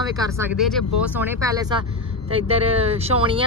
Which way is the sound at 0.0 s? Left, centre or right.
Centre.